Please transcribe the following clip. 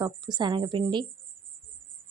Cup శనగపిండి.